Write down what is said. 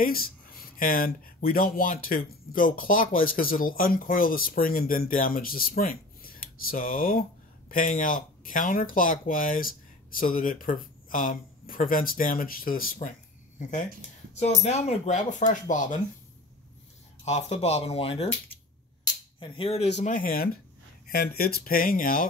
And we don't want to go clockwise because it'll uncoil the spring and then damage the spring. So paying out counterclockwise so that it prevents damage to the spring. Okay, so now I'm going to grab a fresh bobbin off the bobbin winder, and here it is in my hand, and it's paying out.